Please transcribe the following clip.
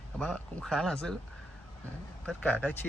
Các bác cũng khá là dữ. Đấy, tất cả các chi.